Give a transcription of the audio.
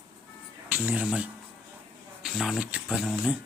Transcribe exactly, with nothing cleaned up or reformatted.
நிர்மல் நானூற்றி பதினொன்று.